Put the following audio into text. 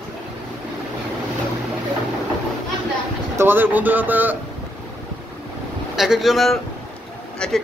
তোমাদের বন্ধু খাতা এক একজনের এক এক।